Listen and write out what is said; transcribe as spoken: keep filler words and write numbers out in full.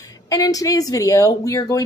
And in today's video, we are going